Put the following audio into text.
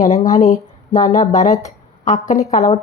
అనగానే, నాన్న భరత్, అక్కని కలవటం.